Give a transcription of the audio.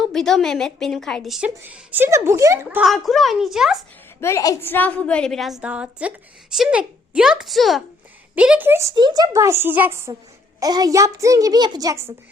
Bir de Mehmet benim kardeşim. Şimdi bugün parkur oynayacağız. Böyle etrafı böyle biraz dağıttık. Şimdi Göktuğ 1 2 3 deyince başlayacaksın. Yaptığın gibi yapacaksın.